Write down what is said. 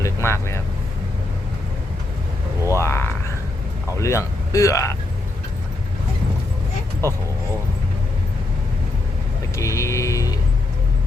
ลึกมากเลยครับ ว้า เอาเรื่อง เอื้อ โอ้โห เมื่อกี้